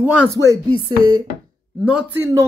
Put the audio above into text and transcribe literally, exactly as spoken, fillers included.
Ones wey be say nothing.